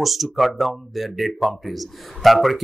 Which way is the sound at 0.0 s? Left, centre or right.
Centre.